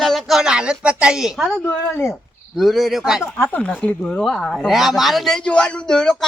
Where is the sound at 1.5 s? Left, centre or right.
Centre.